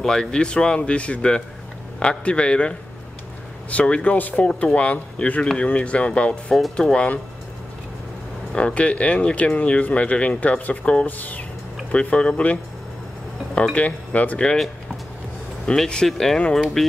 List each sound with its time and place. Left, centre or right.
0.0 s speech: centre
3.7 s speech: left
6.5 s speech: centre
8.5 s speech: left
11.1 s speech: left
11.9 s speech: left
13.7 s speech: left
15.6 s speech: centre